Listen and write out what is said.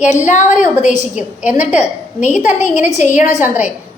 എല്ലാവരെയും ഉപദേശിക്കും. എന്നിട്ട് നീ തന്നെ ഇങ്ങനെ ചെയ്യണോ ചന്ദ്രേ?